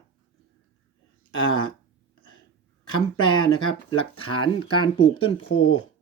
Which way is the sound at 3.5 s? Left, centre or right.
Left.